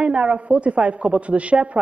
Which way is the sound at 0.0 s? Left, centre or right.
Right.